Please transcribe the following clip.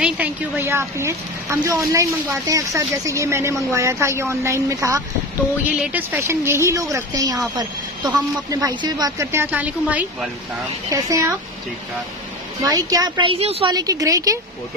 नहीं, thank you भैया आपने। हम जो ऑनलाइन मंगवाते हैं अक्सर, जैसे ये मैंने मंगवाया था, ये ऑनलाइन में था, तो ये लेटेस्ट फैशन यही लोग रखते हैं यहाँ पर। तो हम अपने भाई से भी बात करते हैं। अस्सलाम वालेकुम भाई। वालेकुम। कैसे हैं आप? ठीक ठाक। भाई क्या प्राइस है उस वाले के, ग्रे के? वो तो।